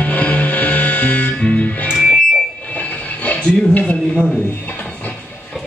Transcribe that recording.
Do you have any money?